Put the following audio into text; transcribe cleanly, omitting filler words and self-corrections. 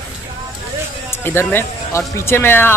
इधर में, और पीछे में।